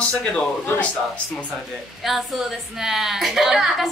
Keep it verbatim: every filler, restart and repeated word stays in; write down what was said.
したけど、どうでした？質問されて。いや、そうですね。難し